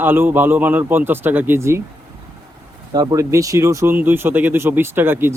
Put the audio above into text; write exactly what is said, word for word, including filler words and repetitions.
আলু ভালো মানের পঞ্চাশ টাকা কেজি। তারপরে দেশি রসুন দুইশো থেকে দুশো বিশ টাকা কেজি।